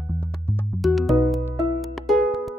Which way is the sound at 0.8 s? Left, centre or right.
Centre.